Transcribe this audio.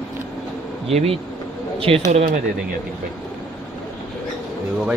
ये भी 600 रुपये में दे देंगे अतीक भाई। देखो भाई।